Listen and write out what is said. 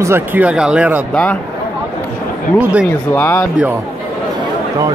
Aqui a galera da Ludens Lab, ó. Então